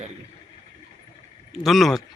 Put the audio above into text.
আর কি। ধন্যবাদ।